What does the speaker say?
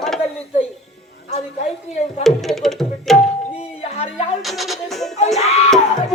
மாங்கல்யத்தை அது கைக்கு என் கருத்திலே கொடுத்து விட்டு நீ யாரையாவது திருமணம் செய்து கொண்டு.